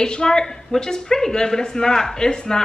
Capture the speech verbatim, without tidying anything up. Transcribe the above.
H Mart, which is pretty good, but it's not, it's not.